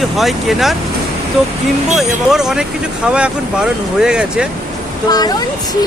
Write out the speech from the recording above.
হয় কেনার তো কিনবো। এবং ওর অনেক কিছু খাওয়া এখন বারণ হয়ে গেছে, তো।